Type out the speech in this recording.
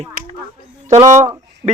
ચલો.